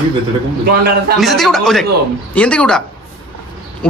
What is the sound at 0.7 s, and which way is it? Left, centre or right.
Speech, right.